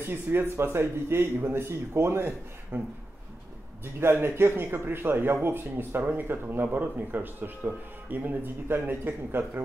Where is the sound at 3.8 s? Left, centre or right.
Right.